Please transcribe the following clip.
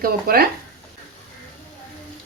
போகிறேன்.